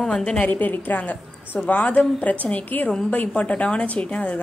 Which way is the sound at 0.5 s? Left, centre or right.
Left.